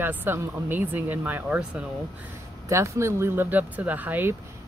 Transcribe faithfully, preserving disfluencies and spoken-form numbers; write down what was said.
Got something amazing in my arsenal. Definitely lived up to the hype.